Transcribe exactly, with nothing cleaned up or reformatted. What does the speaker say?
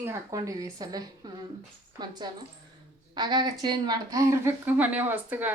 ಹಿಂಗೆ ಹಾಕ್ಕೊಂಡಿವಿ ಈ ಸಲ ಮಂಚಾನ. ಆಗಾಗ ಚೇಂಜ್ ಮಾಡ್ತಾ ಇರಬೇಕು ಮನೆ ವಸ್ತುಗಳು.